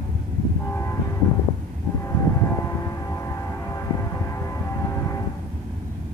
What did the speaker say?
(no speech)